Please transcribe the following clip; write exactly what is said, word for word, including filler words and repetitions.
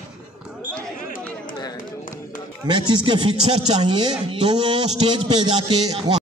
Matches के fixer चाहिए तो वो स्टेज पे जाके वहां।